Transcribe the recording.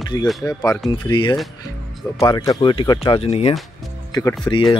Entry gate है, parking free है, तो पार्क का कोई टिकट चार्ज नहीं है, टिकट फ्री है।